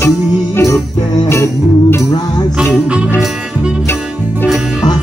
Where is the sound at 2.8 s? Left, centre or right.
Centre.